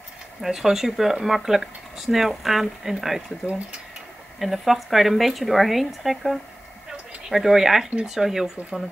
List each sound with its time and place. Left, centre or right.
0.4 s speech: centre
3.4 s speech: right
4.4 s speech: centre